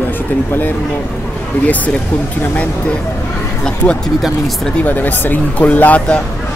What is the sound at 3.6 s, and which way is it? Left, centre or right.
Speech, centre.